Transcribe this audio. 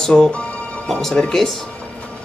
Vamos a ver qué es.